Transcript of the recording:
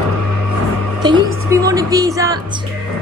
There used to be one of these at